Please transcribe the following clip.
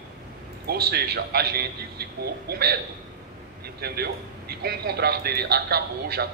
Ou seja, a gente ficou com medo, entendeu? E como o contrato dele acabou já.